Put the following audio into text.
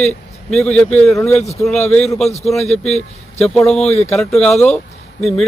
మీకు చెప్పి 2000 తీసుకున్నారా, 1000 రూపాయలు తీసుకున్నారని చెప్పి చెప్పడము ఇది కరెక్ట్ కాదు. నీ.